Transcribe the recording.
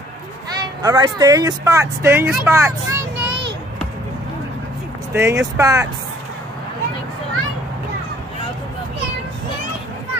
All right, stay in your spots. Stay in your spots. Stay in your spots.